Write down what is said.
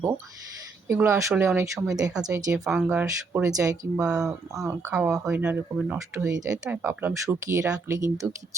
এগুলো আসলে অনেক সময় দেখা যায় যে ফাঙ্গাস পড়ে যায় কিংবা খাওয়া হয় না, এরকমের নষ্ট হয়ে যায়। তাই ভাবলাম শুকিয়ে রাখলে কিন্তু কিচ্ছু।